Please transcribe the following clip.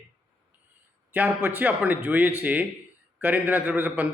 ત્યાર પછી આપણે જોઈએ છે કરિંથીના 15.